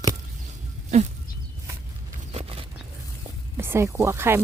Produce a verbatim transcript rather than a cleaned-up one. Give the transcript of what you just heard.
ไปใส่ขัวไข่